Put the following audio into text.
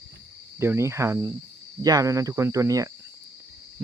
เดี๋ยวนี้หายากแล้วนะทุกคนตัวเนี้ย